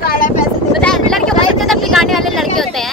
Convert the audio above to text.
लड़कियों को सबसे ज्यादा बिगाड़ने वाले लड़के होते हैं।